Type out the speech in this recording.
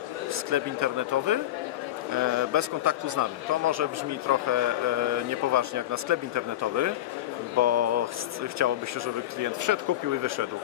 Sklep internetowy bez kontaktu z nami. To może brzmi trochę niepoważnie jak na sklep internetowy, bo chciałoby się, żeby klient wszedł, kupił i wyszedł.